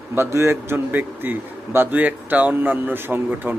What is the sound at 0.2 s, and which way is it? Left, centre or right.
Speech, right.